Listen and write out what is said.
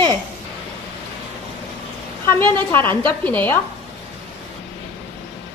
화면에 잘 안 잡히네요.